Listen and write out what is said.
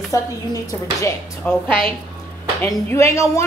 Something you need to reject, okay? And you ain't gonna want